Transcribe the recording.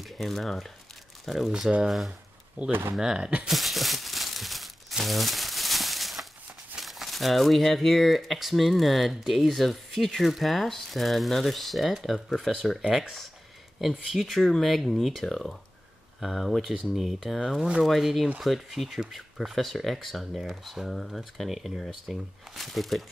Came out. I thought it was older than that. So, we have here X-Men Days of Future Past, another set of Professor X and Future Magneto, which is neat. I wonder why they didn't put Future Professor X on there, so that's kind of interesting that they put